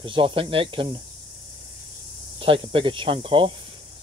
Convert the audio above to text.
Because I think that can take a bigger chunk off.